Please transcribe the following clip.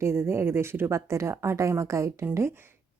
ചെയ്തത്. ഏകദേശം ഒരു 10:30 ആ ടൈമൊക്കെ ആയിട്ടുണ്ട്.